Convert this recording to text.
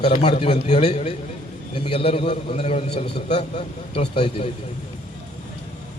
ಮಾಡ್ತೀವಿ ಅಂತ ಹೇಳಿ ನಿಮಗೆಲ್ಲರಿಗೂ ವಂದನೆಗಳನ್ನು ಸಲ್ಲಿಸುತ್ತಾ ತಿಳಿಸ್ತಾ ಇದ್ದೀವಿ.